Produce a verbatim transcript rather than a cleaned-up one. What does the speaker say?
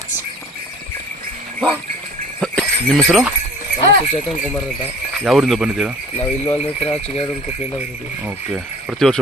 ನಿಮ್ಮ ಹೆಸರು? ನಮ್ಮ ಹೆಸರು ಚೇತನ್ ಕುಮಾರ್ ಅಂತ. ಯಾವೂರಿಂದ ಬಂದಿದ್ದೀರಾ? ನಾವು ಇಲ್ಲಿ ಹತ್ರ ಚಿಗೇಡು ಕೊಪ್ಪಳಿಂದ ಬಂದಿದ್ದೀವಿ. ಓಕೆ, ಪ್ರತಿ ವರ್ಷ.